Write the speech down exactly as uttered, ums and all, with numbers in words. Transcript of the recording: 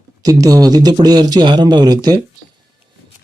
ತಿದ್ದು ತಿದ್ದುಪಡಿ ಅರ್ಜಿ ಆರಂಭವಿರುತ್ತೆ.